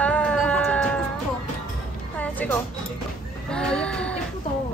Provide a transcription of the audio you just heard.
나 사진 찍고 싶어. 사진 찍어. 아, 예쁘다.